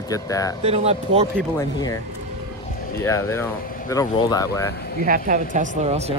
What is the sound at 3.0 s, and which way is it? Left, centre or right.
Speech, centre.